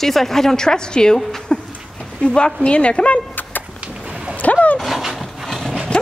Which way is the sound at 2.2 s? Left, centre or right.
Left.